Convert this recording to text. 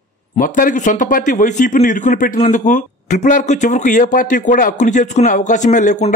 మొత్తానికి సొంత పార్టీ వైసీపీని ఇరుకుని పెట్టినందుకు ట్రిపుల్ ఆర్కు చివరకు ఏ పార్టీ కూడా హక్కును చేర్చుకునే అవకాశమే లేకుండా.